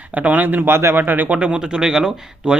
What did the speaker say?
একটা অনেকদিন বাদে আবার একটা রেকর্ডের মতো চলে গেল। দু।